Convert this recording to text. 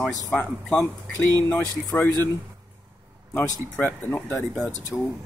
Nice, fat and plump, clean, nicely frozen, nicely prepped. They're not dirty birds at all.